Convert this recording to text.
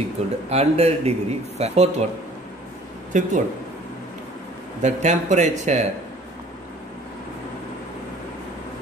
Equal to 100 degree. Fourth one, fifth one, the temperature.